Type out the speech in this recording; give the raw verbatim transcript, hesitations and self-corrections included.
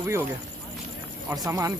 भी हो गया। और सामान।